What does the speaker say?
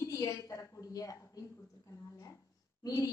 மீதி 7 தரக்கூடிய அப்படின்னு கொடுத்துருக்கனால மீதி.